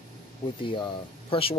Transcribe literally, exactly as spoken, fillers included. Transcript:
With the uh, pressure